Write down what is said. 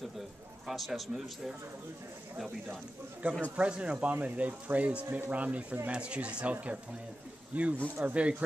Of the process moves there, they'll be done. Governor, President Obama today praised Mitt Romney for the Massachusetts health care plan. You are very